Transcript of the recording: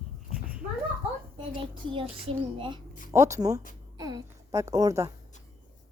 Bana ot gerekiyor şimdi. Ot mu? Evet. Bak orada.